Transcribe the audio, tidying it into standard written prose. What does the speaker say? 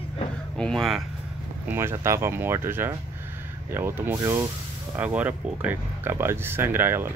Uma já tava morta já. E a outra morreu agora há pouco. Aí acabaram de sangrar ela.